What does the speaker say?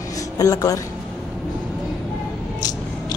വെള്ള കളർ.